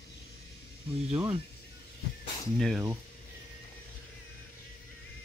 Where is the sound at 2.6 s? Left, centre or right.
Centre.